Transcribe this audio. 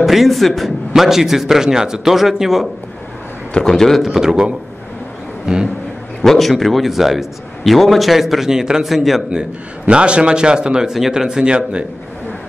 Принцип мочиться и испражняться тоже от него. Только он делает это по-другому. Вот к чему приводит зависть. Его моча и испражнения трансцендентные. Наша моча становится нетрансцендентной.